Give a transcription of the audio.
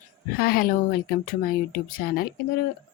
Hi, hello, welcome to my YouTube channel. ഇതൊരു